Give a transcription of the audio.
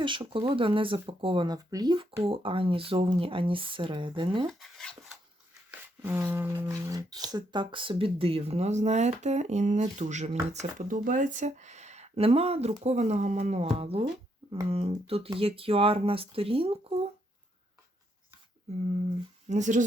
Що колода не запакована в плівку ані зовні, ані зсередини. Це так собі дивно, знаєте, і не дуже мені це подобається. Нема друкованого мануалу. Тут є QR на сторінку. Не зрозуміло.